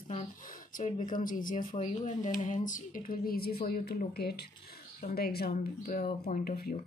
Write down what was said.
So it becomes easier for you, and then hence it will be easy for you to locate from the exam point of view.